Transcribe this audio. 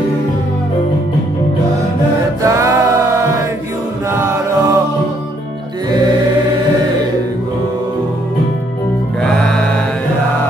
တိုင်းကျူနာတော်တေကိုကံရ။